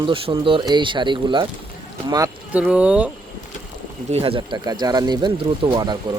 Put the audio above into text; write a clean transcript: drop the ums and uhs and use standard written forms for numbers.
সুন্দর সুন্দর এই শাড়িগুলা মাত্র 2000 টাকা। যারা নেবেন দ্রুত অর্ডার করুন।